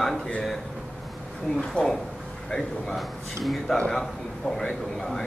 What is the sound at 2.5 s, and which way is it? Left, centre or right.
A man's voice, centre.